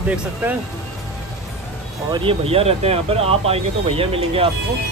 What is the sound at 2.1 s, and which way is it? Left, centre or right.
Speech, centre.